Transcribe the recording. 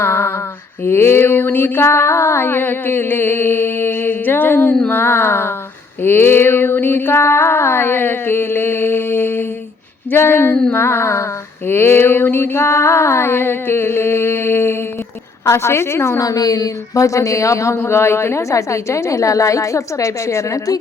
येऊनी काय केले, जन्मा येऊनी काय केले, जन्मा येऊनी काय केले. असेच नवनवीन भजने, अभंग ऐकण्यासाठी चॅनेलला like, subscribe, share नक्की.